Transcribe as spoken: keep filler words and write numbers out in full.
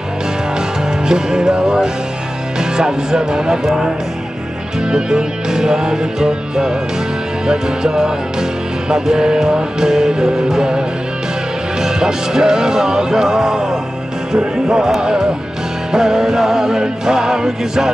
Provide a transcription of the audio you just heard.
J'ai pris la route, ça faisait mon affaire. Beaucoup de mirages et trop de temps, la guitare, ma bière entre les deux verres. Parce que encore, je croire un homme, une femme qui s'aime.